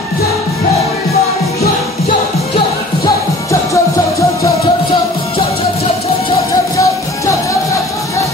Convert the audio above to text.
Jump, everybody, jump, jump, jump, jump, jump, jump, jump, jump, jump, jump, jump, jump, jump, jump, jump, jump, jump, jump, jump, jump, jump, jump.